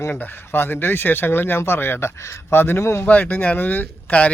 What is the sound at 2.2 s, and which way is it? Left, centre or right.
Speech, left.